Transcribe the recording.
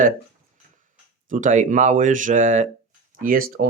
Tutaj mały, że jest on.